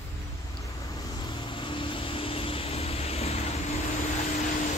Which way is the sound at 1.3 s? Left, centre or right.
Left.